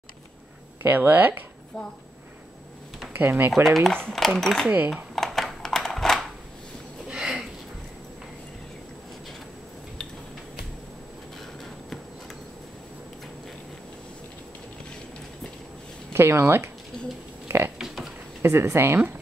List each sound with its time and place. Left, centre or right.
0.8 s speech: right
3.2 s speech: right
3.6 s speech: centre
4.9 s computer keyboard: centre
7.1 s a sound: centre
16.1 s speech: right
16.9 s oink: centre
17.5 s a sound: right
17.7 s a sound: centre
18.4 s speech: right